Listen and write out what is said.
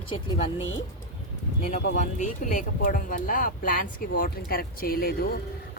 చెట్లు ఇవన్నీ నేను ఒక 1 వీక్ లేకపోవడం వల్ల ప్లాంట్స్కి వాటరింగ్ కరెక్ట్ చేయలేదు.